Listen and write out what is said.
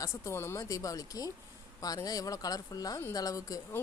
அசத்துவோம் நம்ம தீபாவளிக்கு. பாருங்கள் எவ்வளோ கலர்ஃபுல்லாக இந்த அளவுக்கு.